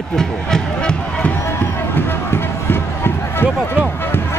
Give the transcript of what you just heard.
Seu patrão.